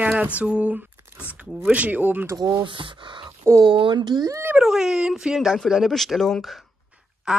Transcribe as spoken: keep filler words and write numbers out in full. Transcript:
Dazu, Squishy oben drauf. Und liebe Doreen, vielen Dank für deine Bestellung.